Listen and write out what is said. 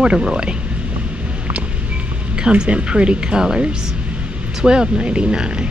Corduroy. Comes in pretty colors. $12.99.